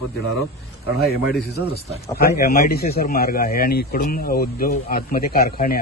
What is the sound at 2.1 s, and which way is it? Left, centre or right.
Speech, left.